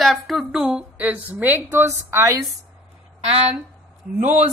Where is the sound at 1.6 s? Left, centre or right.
Right.